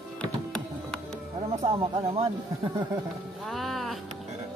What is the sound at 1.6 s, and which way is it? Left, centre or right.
Speech, right.